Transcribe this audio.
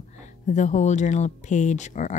the whole journal page or